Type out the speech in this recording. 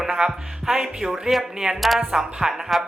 นะครับ ให้ผิวเรียบเนียนน่าสัมผัสนะครับ